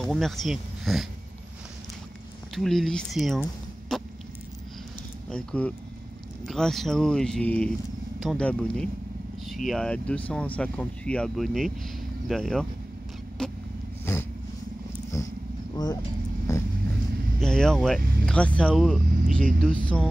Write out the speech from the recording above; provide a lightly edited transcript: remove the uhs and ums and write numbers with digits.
Remercier tous les lycéens parce que grâce à eux j'ai tant d'abonnés. Je suis à 258 abonnés d'ailleurs. Ouais. D'ailleurs, ouais, grâce à eux, j'ai 200.